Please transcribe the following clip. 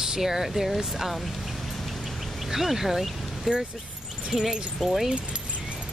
Year, there's, come on, Hurley. There is this teenage boy.